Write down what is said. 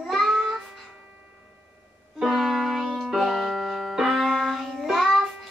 Love my day. I love.